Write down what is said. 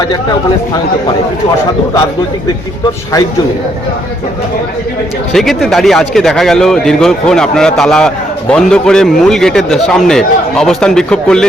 বাজারটা ওখানে স্থানান্তর করে কিছু অসাধু রাজনৈতিক ব্যক্তিত্বর সাহায্য নিয়ে। সেক্ষেত্রে দাঁড়িয়ে আজকে দেখা গেল দীর্ঘক্ষণ আপনারা তালা বন্ধ করে মূল গেটের সামনে অবস্থান বিক্ষোভ করলেন।